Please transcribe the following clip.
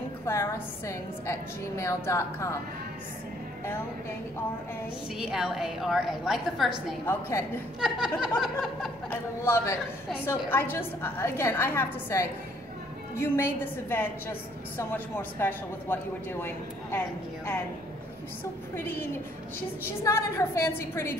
clarasings@gmail.com. C-L-A-R-A? C-L-A-R-A, like the first name. Okay. I love it. So Thank you. I just, again, I have to say, you made this event just so much more special with what you were doing. And Thank you. And you're so pretty. And she's not in her fancy pretty